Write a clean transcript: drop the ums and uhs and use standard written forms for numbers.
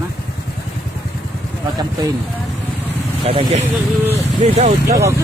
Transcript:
เราจำเป็น แต่ตั้งใจ นี่เท่ากับ